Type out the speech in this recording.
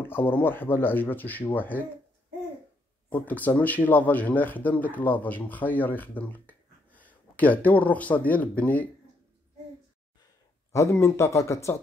الأمر مرحبا، لا عجباتو شي واحد. قلت لك تعمل شي lavage هنا يخدم لك lavage مخير يخدم لك، وكيعطيو الرخصة ديال البني. هاد المنطقة كتعطي.